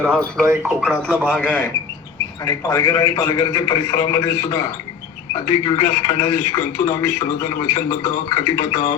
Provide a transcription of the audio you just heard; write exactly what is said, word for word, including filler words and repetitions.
हा सुद्धा एक कोकणातला भाग आहे आणि पालघर आणि पालघरच्या परिसरामध्ये सुद्धा अधिक विकास करण्याच्या दृष्टिकोनातून आम्ही सर्वजण वचनबद्ध आहोत, कटिबद्ध आहोत.